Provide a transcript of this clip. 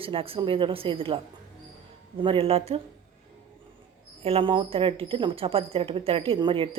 Snacks நம்ம இதோட செய்துக்கலாம். இது மாதிரி எல்லாத்தையும் எல்லா மாவும் திரட்டிட்டு நம்ம சப்பாத்தி திரட்டி போய் திரட்டி இது மாதிரி எடுத்து.